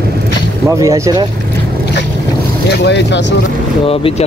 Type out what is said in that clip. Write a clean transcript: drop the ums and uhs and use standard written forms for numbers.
ما في 10۔ तो अभी चल।